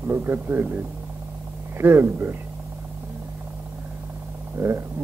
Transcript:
Locatelli, Helber.